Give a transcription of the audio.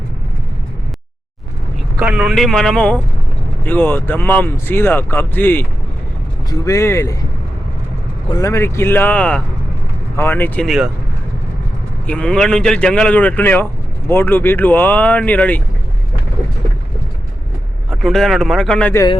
ఇక్కడ నుండి మనము ఇగో దమ్మం సీదా కబ్జీ జుబేల్ కొల్లమేరి కిల్లా అవన్నీ ఇచ్చింది. ఇక ఈ ముంగడి నుంచి జంగల చూడు ఎట్టున్నాయో, బోర్డులు బీట్లు అన్నీ రెడీ అట్లుంటుంది అన్నట్టు. మనకన్నా అయితే.